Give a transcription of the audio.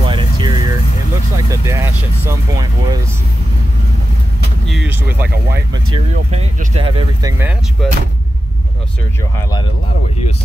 White interior. It looks like the dash at some point was used with like a white material paint just to have everything match, but I know Sergio highlighted a lot of what he was